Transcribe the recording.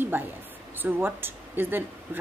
by F. So what is the